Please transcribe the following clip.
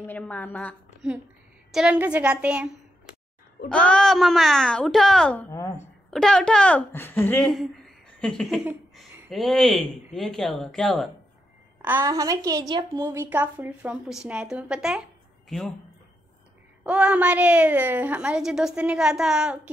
मेरे मामा। चलो उनको जगाते हैं। ओ मामा उठो। हाँ। उठो उठो। अरे ए, ये क्या हुआ, क्या हुआ? हमें KGF movie का फुल फॉर्म पूछना है, तुम्हें पता है? क्यों? वो हमारे जो दोस्तों ने कहा था कि।